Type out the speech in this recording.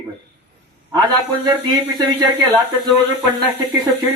आज आपण जर डीएपीचा विचार केला तर जवळजवळ 50% सबसिडी.